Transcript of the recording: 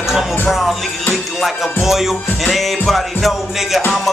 Come around, nigga, leaking like a boil, and everybody know, nigga, I'm a